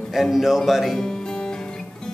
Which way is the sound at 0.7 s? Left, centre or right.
Centre.